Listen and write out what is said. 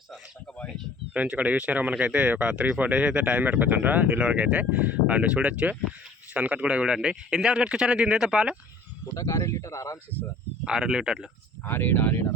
Friends, ఇక్కడ చూసినారు, మనకైతే ఒక 3-4 డేస్ అయితే టైం పెట్టుకోవచ్చు డెలివరీకి అయితే. అండ్ చూడొచ్చు, సన్కట్ కూడా చూడండి. ఎంత వరకు కట్టుకొచ్చాను దీని అయితే పాలు? పూటకు 6 లీటర్ ఆరామ్స్ ఇస్తుంది. 6 లీటర్లు. 6 7 6 7.